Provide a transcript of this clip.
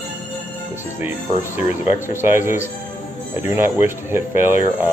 This is the first series of exercises. I do not wish to hit failure.